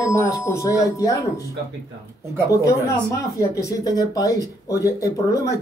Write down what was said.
Más con seis haitianos. Un capitán. Porque es una mafia que existe en el país. Oye, el problema.